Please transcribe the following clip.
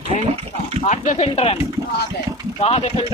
8 دے filter ہن۔ 10 دے filter.